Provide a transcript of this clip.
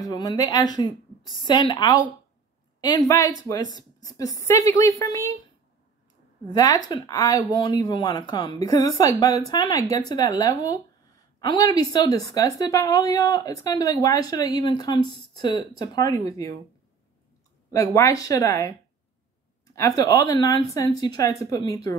But when they actually send out invites where it's specifically for me, that's when I won't even want to come. Because it's like by the time I get to that level, I'm going to be so disgusted by all of y'all. It's going to be like, why should I even come to party with you? Like, why should I? After all the nonsense you tried to put me through.